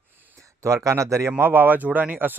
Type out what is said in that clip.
દ્વારકાના દરિયામાં વાવાઝોડાની અસર.